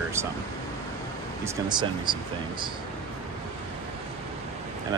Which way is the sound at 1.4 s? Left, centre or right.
Centre.